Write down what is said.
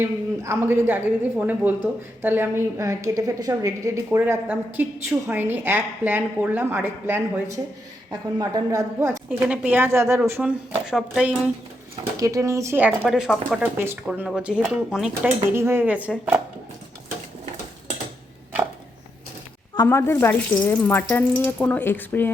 আমাকে যদি আগে যদি ফোনে বলতো তাহলে আমি কেটে ফেটে সব রেডি টেডি করে রাখতাম। কিচ্ছু হয়নি, এক প্ল্যান করলাম আরেক প্ল্যান হয়েছে। এখন মাটন রাঁধবো। এখানে পেঁয়াজ, আদা, রসুন সবটাই আমি কেটে নিয়েছি, একবারে সব কটা পেস্ট করে নেবো, যেহেতু অনেকটাই দেরি হয়ে গেছে। আমাদের বাড়িতে মাটন নিয়ে কোনো এক্সপিরিয়েন্স।